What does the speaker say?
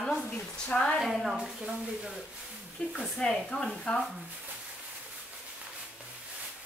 Non sbirciare. No, perché non vedo. Che cos'è? Tonica?